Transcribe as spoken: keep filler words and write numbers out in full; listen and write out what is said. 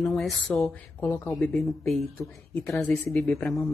Não é só colocar o bebê no peito e trazer esse bebê para mamar.